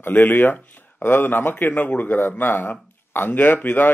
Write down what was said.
அல்லேலூயா. அதாவது நமக்கு என்ன கொடுக்கிறார்னா, அங்க பிதா